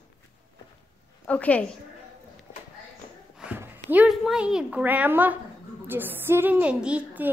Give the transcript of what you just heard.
Okay. Here's my grandma just sitting and eating.